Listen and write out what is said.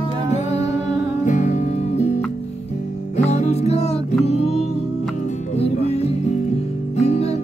Haruskah aku pergi?